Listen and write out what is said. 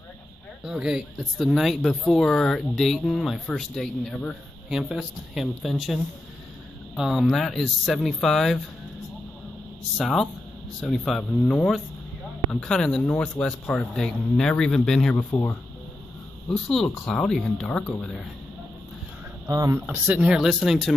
Okay, it's the night before Dayton, my first Dayton ever. Hamfest, Hamvention. That is 75 south, 75 north. I'm kind of in the northwest part of Dayton. Never even been here before. Looks a little cloudy and dark over there. I'm sitting here listening to